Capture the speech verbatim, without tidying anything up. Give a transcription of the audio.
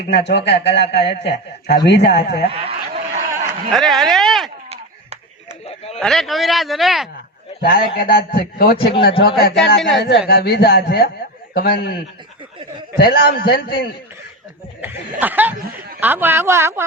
ના છોકરા કલાકાર છે કા બીજા છે. અરે અરે અરે કવિરાજ, અરે. તારે કદાચ કૌશિક ના છોકરા કલાકાર છે કા બીજા છે કમન જલામ જયંતિ. આગો આગો આગો.